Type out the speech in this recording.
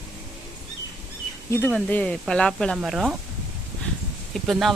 இது வந்து பலாப்பழ மரம். இப்போ தான்.